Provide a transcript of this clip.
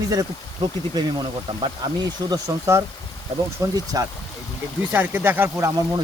নিজের খুব প্রকৃতি প্রেমী মনে করতাম, বাট আমি সুদর্শন স্যার এবং সঞ্জিত স্যার, এই দুই স্যারকে দেখার পর আমার মনে